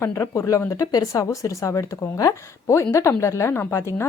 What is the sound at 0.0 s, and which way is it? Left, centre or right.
Speech, left.